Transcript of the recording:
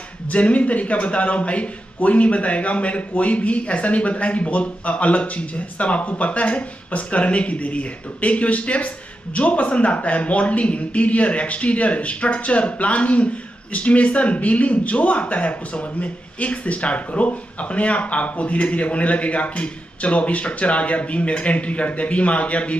Genuine तरीका बता रहा हूँ भाई, कोई नहीं बताएगा, मैंने कोई भी ऐसा नहीं बताया कि बहुत अलग चीज है, सब आपको पता है, बस करने की देरी है। तो take your steps, जो पसंद आता है, modelling, interior, exterior, structure, planning, estimation, billing, जो आता है आपको समझ में, एक से स्टार्ट करो, अपने आप आपको धीरे धीरे होने लगेगा कि चलो अभी स्ट्रक्चर आ गया, बीम में एंट्री करते हैं, बीम आ गया, बीम।